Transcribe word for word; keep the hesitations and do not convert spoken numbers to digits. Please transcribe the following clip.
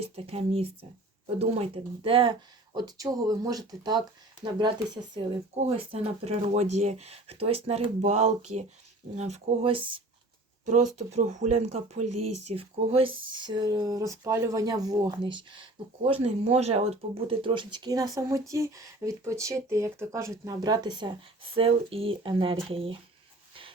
Таке місце. Подумайте, де, от чого ви можете так набратися сили. В когось це на природі, хтось на рибалці, в когось просто прогулянка по лісі, в когось розпалювання вогнищ. Ну, кожен може от побути трошечки на самоті, відпочити, як то кажуть, набратися сил і енергії.